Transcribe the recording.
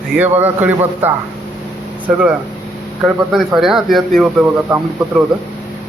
हे बघा कढीपत्ता, सगळं कढीपत्ता नाही, सॉरी हां, ते ते होतं बघा, तांबडीपत्र होतं.